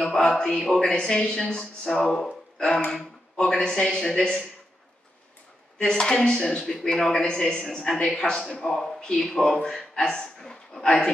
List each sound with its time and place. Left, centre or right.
0.2 s a man's voice: centre
5.8 s a man's voice: centre